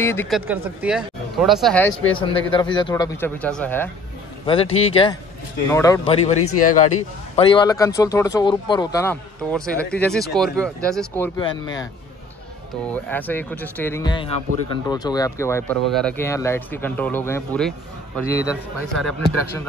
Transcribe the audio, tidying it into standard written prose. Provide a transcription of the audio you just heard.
दिक्कत कर सकती है। थोड़ा सा है स्पेस अंदर की तरफ, इधर थोड़ा पीछा पीछा सा है, वैसे ठीक है, नो डाउट भरी भरी सी है गाड़ी। पर ये वाला कंसोल थोड़ा सा और ऊपर होता ना तो और सही लगती, जैसे स्कॉर्पियो एन में है। तो ऐसा ही कुछ स्टीयरिंग है, यहाँ पूरे कंट्रोल्स हो गए आपके वाइपर वगैरह के, यहाँ लाइट्स के कंट्रोल हो गए हैं पूरे। और ये इधर भाई सारे अपने ट्रैक्शन।